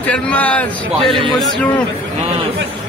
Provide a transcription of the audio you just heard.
Quel match, quelle émotion.